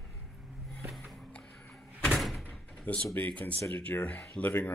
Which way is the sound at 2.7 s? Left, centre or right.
Centre.